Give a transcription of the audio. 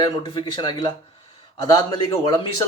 Notification ಆಗಿಲ್ಲ. ಅದಾದಮೇಲೆ ಈಗ ಒಳ ಮೀಸಲಾತಿ.